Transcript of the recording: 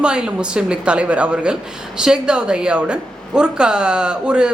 மாநில முஸ்லீம் லீக் தலைவர் அவர்கள் ஷேக் தாவூத் ஐயாவுடன் ஒரு